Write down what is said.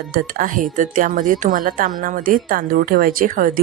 पद्धत आहे. तर त्यामध्ये तुम्हाला तामणामध्ये तांदूळ ठेवायचे, हळदी.